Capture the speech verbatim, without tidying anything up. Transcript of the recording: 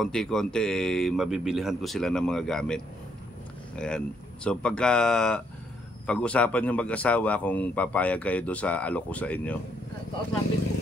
Konti-konti eh, mabibilihan ko sila ng mga gamit. Ayan. So pagka pag-usapan nyo mag-asawa kung papayag kayo do sa alok ko sa inyo. Kausapin ko.